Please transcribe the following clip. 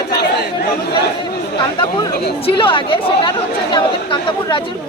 কামতাপুর ছিল আগে, সেটার হচ্ছে যে আমাদের কামতাপুর রাজ্যের।